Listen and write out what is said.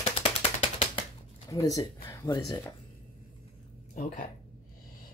What is it? What is it? Okay.